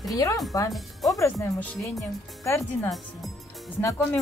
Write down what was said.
Тренируем память, образное мышление, координацию. Знакомим.